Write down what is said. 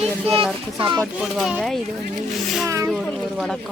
வந்து எல்லாருக்கும் சாப்பாடு போடுவாங்க. இது வந்து எங்கள் ஊரோட ஒரு வழக்கம்.